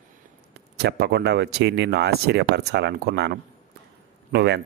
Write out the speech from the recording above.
చెప్పకుండా వచ్చి నిన్ను ఆశ్చర్యపరచాలనుకున్నాను. నువ్వెంత